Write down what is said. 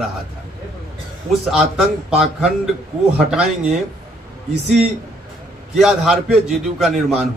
रहा था। उस आतंक पाखंड को हटाएंगे, इसी के आधार पे जेडीयू का निर्माण।